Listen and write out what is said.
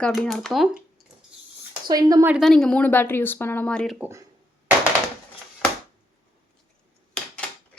அப்படின்னு அர்த்தம். ஸோ இந்த மாதிரி தான் நீங்கள் 3 பேட்ரி யூஸ் பண்ணுற மாதிரி இருக்கும்.